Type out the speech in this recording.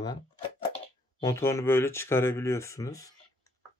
Motorunu böyle çıkarabiliyorsunuz.